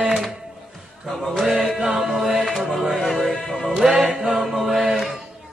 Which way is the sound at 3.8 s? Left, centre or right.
Centre.